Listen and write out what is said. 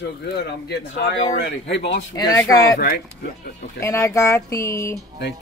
So good. I'm getting high already. Hey, boss, we got straws, right? Yeah. Okay. And I got the